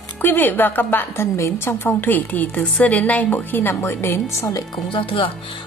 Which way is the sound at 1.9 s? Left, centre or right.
Left.